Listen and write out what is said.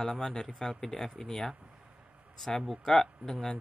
Halaman dari file PDF ini ya. Saya buka dengan